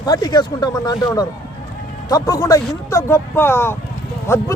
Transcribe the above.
పార్టీకి వేసుకుంటామని అంటూ ఉన్నారు. తప్పకుండా ఇంత గొప్ప అద్భుత.